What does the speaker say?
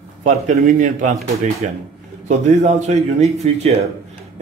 for convenient transportation. So this is also a unique feature.